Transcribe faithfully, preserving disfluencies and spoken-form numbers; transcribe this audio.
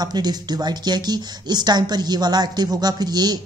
आपने डिवाइड किया है कि इस टाइम पर ये वाला एक्टिव होगा, फिर ये।